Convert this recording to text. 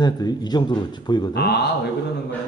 이 정도로 보이거든. 아, 왜 그러는 거야?